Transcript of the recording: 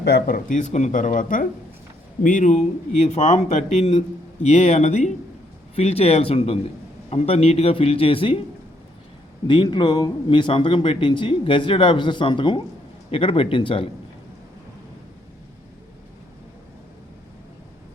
Paper తీసుకున్న తర్వాత మీరు ఈ ఫామ్ 13A అన్నది ఫిల్ చేయాల్సి ఉంటుంది. అంతా నీట్గా ఫిల్ చేసి దీంట్లో మీ సంతకం పెట్టించి గజిటెడ్ ఆఫీసర్ సంతకం ఇక్కడ పెట్టించాలి.